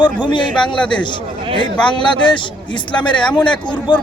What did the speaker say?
ভূমি এই বাংলাদেশ, এই বাংলাদেশ ইসলামের এমন এক উর্বর।